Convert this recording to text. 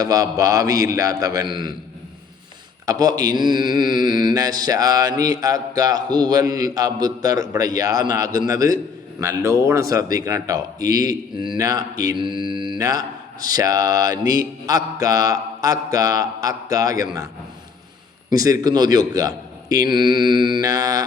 അഥവാ ഭാവിയില്ലാത്തവൻ. അപ്പോൾ ഇന്ന ശാനി അക ഹുവൽ അബ്തർ, ഇവിടെ യാന്നാകുന്നത് നല്ലോണം ശ്രദ്ധിക്കണം കേട്ടോ. ഈ ന ഇന്ന ഷാനി അക്ക അക്ക അക്ക എന്ന ഇനി ശരിക്കും ഓതി നോക്കുക. ഇന്ന.